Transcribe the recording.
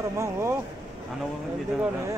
Rao ma o. Ano bo Indigo ni.